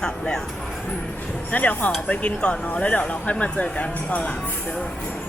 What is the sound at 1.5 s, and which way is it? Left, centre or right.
Speech, left.